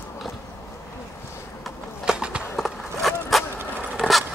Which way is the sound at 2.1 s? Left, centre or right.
Centre.